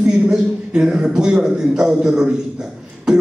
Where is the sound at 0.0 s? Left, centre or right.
Centre.